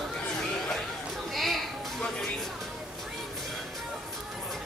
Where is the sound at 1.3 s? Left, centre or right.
Centre.